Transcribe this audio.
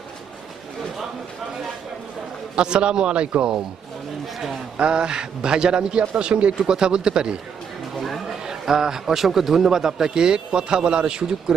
আসসালামু আলাইকুম। ভাইজান, আমি কি আপনার সঙ্গে একটু কথা বলতে পারি? অসংখ্য ধন্যবাদ আপনাকে কথা বলার সুযোগ করে।